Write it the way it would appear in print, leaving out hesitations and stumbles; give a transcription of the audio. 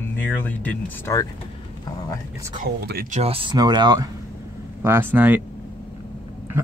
Nearly didn't start. It's cold. It just snowed out last night.